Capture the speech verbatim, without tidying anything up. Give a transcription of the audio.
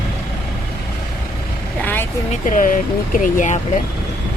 અહીંથી મિત્રો નીકળી ગયા આપણે.